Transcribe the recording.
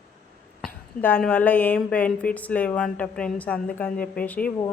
దానివల్ల ఏం బెనిఫిట్స్ లేవంట ఫ్రెండ్స్. అందుకని చెప్పేసి.